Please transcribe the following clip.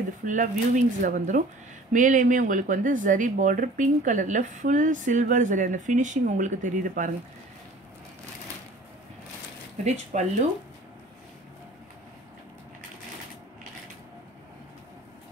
இது ஃபுல்லாக வியூவிங்ஸில் வந்துடும். மேலேயுமே உங்களுக்கு வந்து ஜரி பார்டர் பிங்க் கலரில் ஃபுல் சில்வர் ஜரி, அந்த ஃபினிஷிங் உங்களுக்கு தெரியுது பாருங்கள். ரிச் பல்லு.